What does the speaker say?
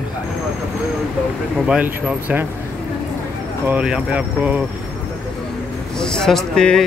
Mobile shops हैं और यहाँ पे आपको सस्ते।